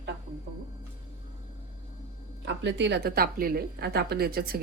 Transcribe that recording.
टाकून पाहू. आपलं तेल आता तापलेलं आहे. आता आपण याच्यात सगळे.